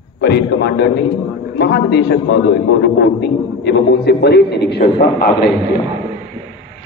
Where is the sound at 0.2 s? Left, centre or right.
Left.